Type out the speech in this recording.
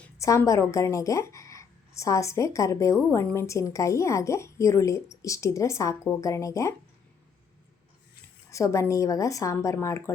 ಸಾಂಬಾರು ಒಗ್ಗರಣೆಗೆ ಸಾಸಿವೆ, ಕರಿಬೇವು, ಒಣಮೆಣ್ಸಿನ್ಕಾಯಿ ಹಾಗೆ ಈರುಳ್ಳಿ ಇಷ್ಟಿದ್ರೆ ಸಾಕು ಒಗ್ಗರಣೆಗೆ. ಸೊ ಬನ್ನಿ ಇವಾಗ ಸಾಂಬಾರು ಮಾಡ್ಕೊಳ್ಳೋಣ.